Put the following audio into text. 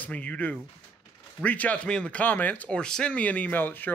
Me, you do. Reach out to me in the comments or send me an email at